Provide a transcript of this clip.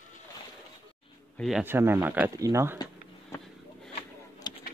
Yie aengx cuotv maengx mangc gaax i norm.